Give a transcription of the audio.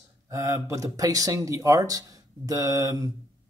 But the pacing, the art, the